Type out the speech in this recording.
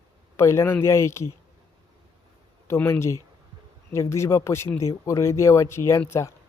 पहिला नंदी आहे की तो म्हणजे जगदीश बापू शिंदे, उरळी देवाची यांचा.